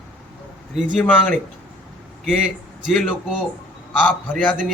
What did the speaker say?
ત્રીજી માંગણી કે જે લોકો આ ફરિયાદની